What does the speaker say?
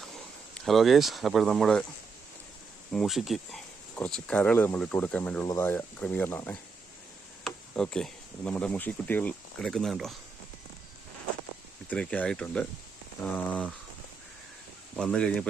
Hello guys, അപ്പോൾ നമ്മുടെ മുഷിക്ക് കുറച്ച് കരൾ നമ്മൾ ഇട്ട് കൊടുക്കാൻ വേണ്ടിയുള്ളതായ ക്രമീകരണമാണ്. ഓക്കെ, നമ്മുടെ മുഷിക്കുട്ടികൾ കിടക്കുന്നത് കണ്ടോ, ഇത്രയൊക്കെ ആയിട്ടുണ്ട്. വന്നു കഴിഞ്ഞപ്പോൾ.